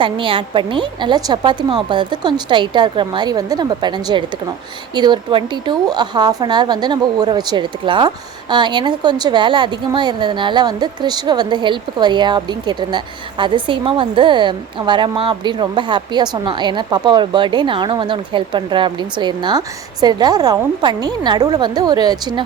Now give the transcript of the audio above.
தண்ணி ஆட் பண்ணி நல்லா சப்பாத்தி மாவு பதத்துக்கு கொஞ்சம் டைட்டாக இருக்கிற மாதிரி வந்து நம்ம பிணைஞ்சு எடுத்துக்கணும். இது ஒரு 20 to half an hour வந்து நம்ம ஊற வச்சு எடுத்துக்கலாம். எனக்கு கொஞ்சம் வேலை அதிகமாக இருந்ததுனால வந்து கிருஷ்ண வந்து ஹெல்ப்புக்கு வரியா அப்படின்னு கேட்டிருந்தேன். அதிசயமாக வந்து வரமா அப்படின்னு ரொம்ப ஹாப்பியாக சொன்னான். ஏன்னா பாப்பாவோட பர்த்டே, நானும் வந்து உனக்கு ஹெல்ப் பண்ணுறேன் அப்படின்னு சொல்லியிருந்தான். சரிடா ரவுண்ட் பண்ணி நடுவில் வந்து ஒரு சின்ன